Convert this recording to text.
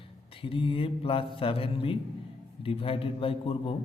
3a plus 7b divided by করব।